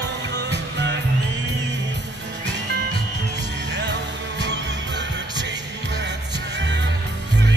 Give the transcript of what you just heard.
Like me. Sit down, take my time.